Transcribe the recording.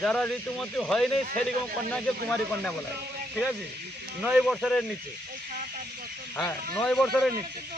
যারা ঋতুমতী হয়নি সেরকম কন্যাকে কুমারী কন্যা বলা হয়, ঠিক আছে? 9 বছরের নিচে, হ্যাঁ 9 বছরের নিচে।